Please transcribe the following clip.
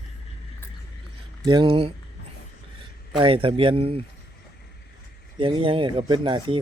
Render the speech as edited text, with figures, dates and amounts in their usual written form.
เรื่องป้ายทะเบียน เรื่องอิหยังเนี่ยก็เป็นหน้าที่